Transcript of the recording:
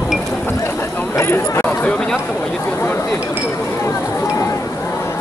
強めにあった方がいいですよって言われて。